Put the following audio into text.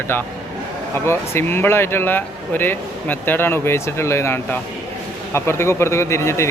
കേട്ടോ. അപ്പോൾ സിമ്പിളായിട്ടുള്ള ഒരു മെത്തേഡാണ് ഉപയോഗിച്ചിട്ടുള്ളത് എന്നാണ് കേട്ടോ. അപ്പുറത്തേക്കും ഇപ്പുറത്തേക്കും തിരിഞ്ഞിട്ട്.